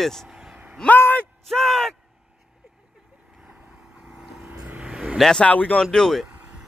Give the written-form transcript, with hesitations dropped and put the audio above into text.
Mic check! That's how we gonna do it.